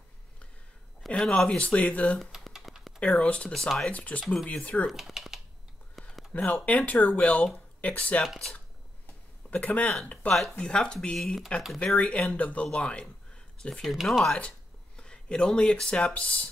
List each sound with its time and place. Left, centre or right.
1.0 s speech: centre
2.3 s a sound: centre
3.0 s speech: centre
4.8 s speech: centre
6.0 s a sound: centre
6.3 s speech: left
8.5 s a sound: left
10.2 s speech: left
10.6 s speech: centre
11.8 s speech: centre
12.8 s a sound: centre
13.8 s speech: centre
15.0 s speech: centre